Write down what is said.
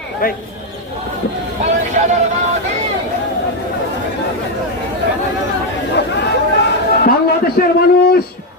বাংলাদেশের মানুষ।